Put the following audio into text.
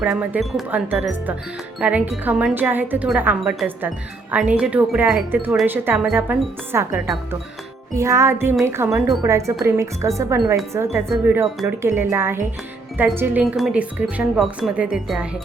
ढोकळ्यामध्ये खूप अंतर असतं, कारण की खमण जे आहे ते थोडं आंबट असतात आणि जे ढोकळे आहेत ते थोडेसे त्यामध्ये आपण साखर टाकतो. ह्याआधी मी खमण ढोकळ्याचं प्रीमिक्स कसं बनवायचं त्याचा व्हिडिओ अपलोड केलेला आहे, त्याची लिंक मी डिस्क्रिप्शन बॉक्समध्ये देते आहे.